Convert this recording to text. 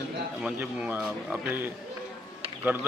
म्हणजे आपले कर्ज.